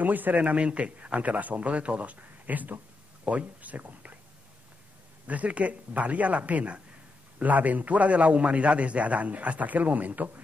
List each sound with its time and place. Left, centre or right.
0.0 s a man's voice: right
5.2 s a man's voice: right